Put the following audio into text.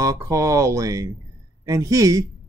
Calling. And he